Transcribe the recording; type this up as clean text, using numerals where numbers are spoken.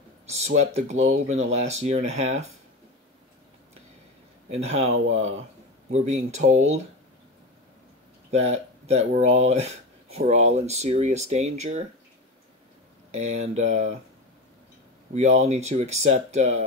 swept the globe in the last year and a half, and how we're being told that we're all in serious danger, and we all need to accept